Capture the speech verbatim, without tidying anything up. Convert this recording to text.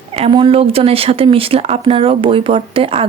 এমন লোকজনের সাথে মিশলে আপনারাও বই পড়তে।